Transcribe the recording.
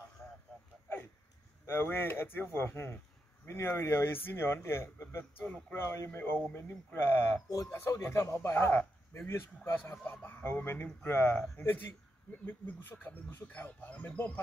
Wei atiefoɔ, me nua wei deɛ ɔyɛ senior, ɔno deɛ bɛto no koraa, ɔwɔ m'anim koraa. O asɛ wo deɛ time a wobaeɛ na mawie sukuu koraa san akɔ aba ha. Ɔwɔ m'anim koraa. Eti megu so ka wo paa na mebɔ mpa.